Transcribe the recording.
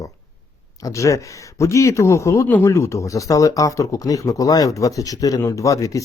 Адже події того холодного лютого застали авторку книг «Миколаїв 2402.